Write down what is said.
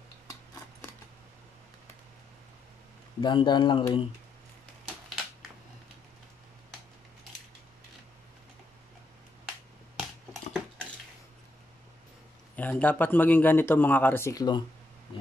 Dahan-dahan lang rin. Yan, dapat maging ganito mga karesiklo.